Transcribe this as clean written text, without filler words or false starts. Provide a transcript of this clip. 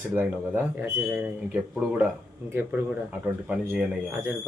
Acid తాగినావు కదా, ఇంకెప్పుడు కూడా అటువంటి పని చేయనయ్యా.